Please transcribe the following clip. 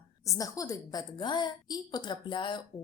Знаходить bad guy я і потрапляє у